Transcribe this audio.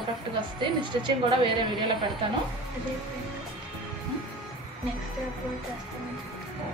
పర్ఫెక్ట్గా వస్తుంది. నేను స్టిచ్చింగ్ కూడా వేరే వీడియోలో పెడతాను. నెక్స్ట్ అప్లోడ్ చేస్తాను.